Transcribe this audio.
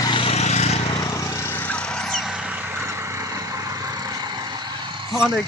অনেক।